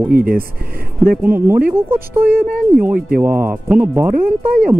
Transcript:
いいです。で、この乗り心地という面においては、このバルーンタイヤも